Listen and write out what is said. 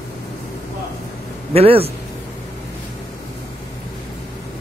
Beleza?